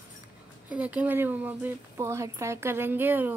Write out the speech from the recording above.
देखिए मेरी मम्मा भी पोहा ट्राई करेंगे और।